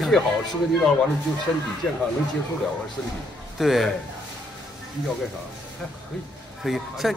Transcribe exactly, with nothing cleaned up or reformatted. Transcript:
最好吃个地道，完了就身体健康，能接受了身体。对，比较干啥还可以。可以，像。